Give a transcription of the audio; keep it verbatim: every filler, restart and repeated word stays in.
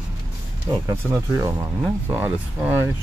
So, kannst du natürlich auch machen, ne? So, alles frei.